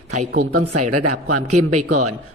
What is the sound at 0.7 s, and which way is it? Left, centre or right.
A man's voice, right.